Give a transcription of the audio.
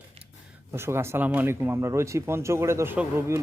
দর্শক আসসালামু আলাইকুম, আমরা রয়েছি পঞ্চগড়ে। দর্শক রবিউল।